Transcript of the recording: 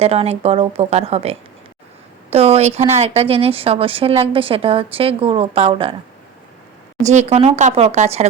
অনেক বড় উপকার হবে। তো এখানে আরেকটা জিনিস অবশ্যই লাগবে, সেটা হচ্ছে গুঁড়ো পাউডার। যে কোনো কাপড় কাচার।